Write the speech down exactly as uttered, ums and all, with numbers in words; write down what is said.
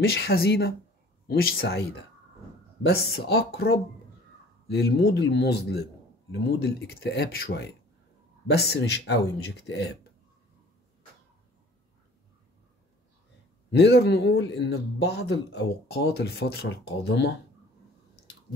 مش حزينة ومش سعيدة، بس أقرب لل mood المظلم، ل mood الاكتئاب شوية، بس مش قوي، مش اكتئاب. نقدر نقول إن في بعض الأوقات الفترة القادمة.